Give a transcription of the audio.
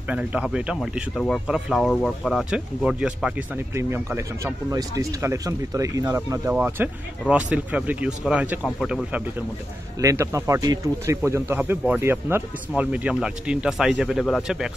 প্যানেলটা হবে এটা মাল্টি সুতার ওয়ার্ক করা, ফ্লাওয়ার ওয়ার্ক করা আছে। Gorgeous Pakistani premium collection, সম্পূর্ণ স্টিচড কালেকশন। ভিতরে ইনার আপনার দেওয়া আছে, raw silk fabric use করা হয়েছে কমফোর্টেবল ফ্যাব্রিকের মধ্যে। লেন্থ আপনার 42-3 পর্যন্ত হবে। বডি আপনার small, medium, large তিনটা সাইজ অ্যাভেলেবেল আছে। ব্যাক।